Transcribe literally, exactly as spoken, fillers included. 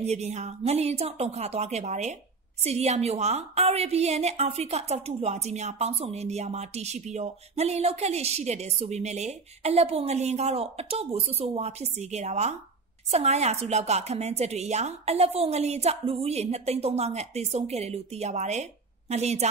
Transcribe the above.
မြေပြင်ဟာ ငလျင်ကြောင့်တုန်ခါသွားခဲ့ပါတယ်။ ဆီးရီးယားမြို့ဟာ အာရေဘီယန်နဲ့အာဖရိကကျောက်ထုလွှာကြီးများပေါင်းစုံတဲ့နေရာမှာတည်ရှိပြီးတော့ ငလျင်လှုပ်ခတ်လေ့ရှိတတ်တယ်ဆိုပေမဲ့လည်း အလက်ပိုငလျင်ကတော့ အတော့်ကိုဆိုးဆိုးဝါးဖြစ်စေခဲ့တာပါ။ ဆယ့်ငါးရာစုလောက်ကခန့်မှန်းချက်တွေအရ အလက်ပိုငလျင်ကြောင့် လူဦးရေနှစ်သိန်းသုံးသောင်းခန့်သေဆုံးခဲ့တယ်လို့သိရပါတယ်။ ငလျင်ကြောင့်